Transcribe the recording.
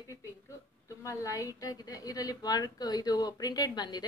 Pink ತುಂಬ light ಆಗಿದೆ. ಇದರಲ್ಲಿ ವರ್ಕ್ ಇದು ಪ್ರಿಂಟೆಡ್ ಬಂದಿದೆ.